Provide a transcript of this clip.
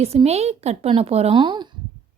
பீஸுமே cut பண்ண போகிறோம்.